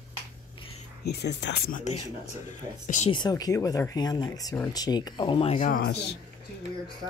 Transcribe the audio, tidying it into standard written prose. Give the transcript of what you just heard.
He says, that's my dad. At least you're not so depressed. She's so cute with her hand next to her cheek. Oh my gosh. Do weird stuff.